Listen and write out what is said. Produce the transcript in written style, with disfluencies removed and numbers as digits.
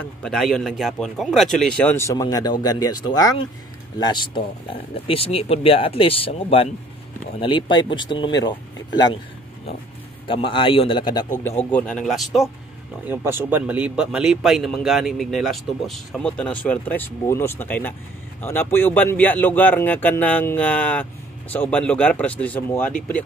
Padayon lang gyapon. Congratulations sa mga daogan diya sa tuang lasto. Pisngi pod biya at least ang uban, oh, nalipay pod sa tong numero. Ay lang, no? Kamaayo nala kadakog daogon anang lasto. No, yung pasuban malipay na manggani mig na lasto, boss. Samot na ng swertres, bonus na kay na. No, napoy uban biya lugar nga kanang sa uban lugar pres diri sa mua di pa.